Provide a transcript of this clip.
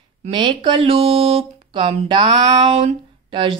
Make a loop, come down, touch.